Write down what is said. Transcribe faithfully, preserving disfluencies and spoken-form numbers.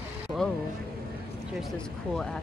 Whoa. There's this cool ass.